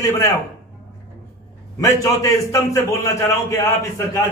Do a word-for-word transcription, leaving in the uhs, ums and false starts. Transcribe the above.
लिए बनाया होगा। मैं चौथे स्तंभ से बोलना चाह रहा हूं कि आप इस सरकार।